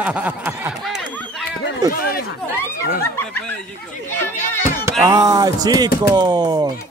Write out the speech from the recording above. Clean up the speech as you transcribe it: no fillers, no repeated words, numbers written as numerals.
Ay, chico.